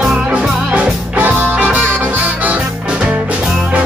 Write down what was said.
Dynamite.